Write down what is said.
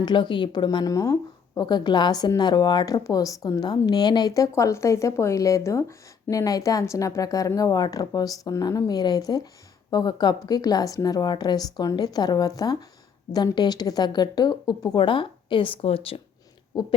దాంట్లోకి ఇప్పుడు మనము ఒక గ్లాసున్నర వాటర్ పోసుకుందాం. నేనైతే కొలత అయితే పోయలేదు, నేనైతే అంచనా ప్రకారంగా వాటర్ పోసుకున్నాను. మీరైతే ఒక కప్పుకి గ్లాసున్నర వాటర్ వేసుకోండి. తర్వాత దాని టేస్ట్కి తగ్గట్టు ఉప్పు కూడా వేసుకోవచ్చు. ఉప్పు.